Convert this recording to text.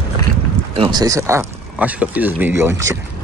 Eu não sei se... Ah, acho que eu fiz o vídeo ontem, né?